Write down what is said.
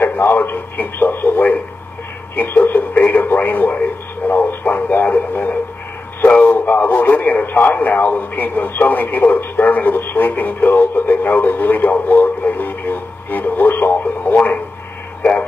Technology keeps us awake, keeps us in beta brainwaves, and I'll explain that in a minute. So we're living in a time now when so many people have experimented with sleeping pills that they know they really don't work and they leave you even worse off in the morning, that